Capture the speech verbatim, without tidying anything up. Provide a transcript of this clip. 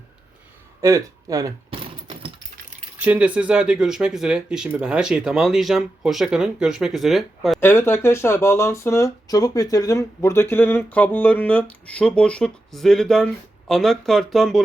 Evet yani. Şimdi sizlerle görüşmek üzere. İşimi ben her şeyi tamamlayacağım. Hoşça kalın. Görüşmek üzere. Bye. Evet arkadaşlar, bağlantısını çabuk bitirdim. Buradakilerin kablolarını şu boşluk zeliden anakarttan.